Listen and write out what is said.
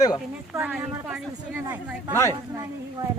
का? पिण्याचं पाणी आम्हाला कसलंच नाही. नाही.